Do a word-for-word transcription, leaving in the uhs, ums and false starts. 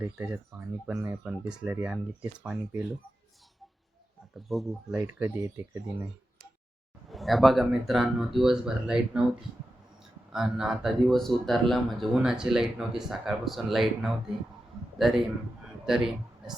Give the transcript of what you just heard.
त्याच्यात पाणी पण नाही, पण बिसलरी आणली, तेच पाणी पेलो. आता बघू लाईट कधी येते कधी नाही. या बघा मित्रांनो, दिवसभर लाईट नव्हती आणि आता दिवस उतरला, म्हणजे उन्हाची लाईट नव्हती, सकाळपासून लाईट नव्हती. तरी तरी.